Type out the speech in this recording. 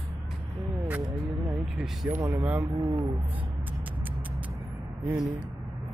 اگه یه دونه این کشتی ها مال من بود، می‌بینی؟